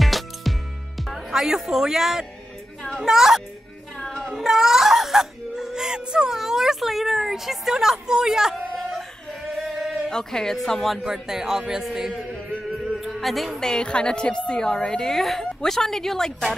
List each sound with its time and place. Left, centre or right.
0.0 s music: centre
1.0 s a man's voice: centre
4.0 s music: centre
4.3 s speech: centre
9.6 s a sound: centre
10.0 s a woman's voice: centre
11.1 s a man's voice: centre
12.9 s music: centre
13.6 s a woman's voice: centre